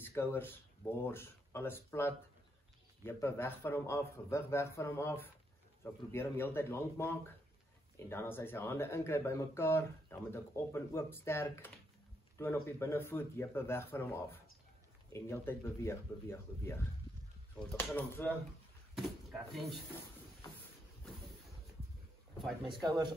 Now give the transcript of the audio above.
Skouers, bors, alles plat, heupe weg van hom af, gewig weg van hom af. So ek probeer hom heeltyd lank maak en dan as hy sy hande inkry by mekaar, dan moet ek op en oop sterk, toon op die binnevoet, heupe weg van hom af. En heeltyd beweeg, beweeg, beweeg. So ons begin hom so. Cut clinch. Fight my skouers.